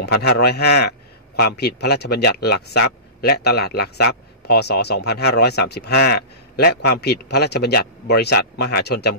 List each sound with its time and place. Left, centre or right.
0.0 s a man's voice: left